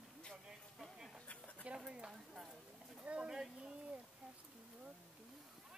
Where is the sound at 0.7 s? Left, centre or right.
Centre.